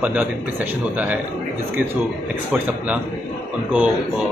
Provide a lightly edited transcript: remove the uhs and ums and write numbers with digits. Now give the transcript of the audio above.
15 दिन पे सेशन होता है जिसके थ्रू एक्सपर्ट्स अपना उनको।